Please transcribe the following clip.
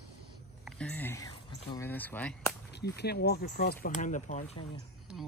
Hey, walk over this way. You can't walk across behind the pond, can you?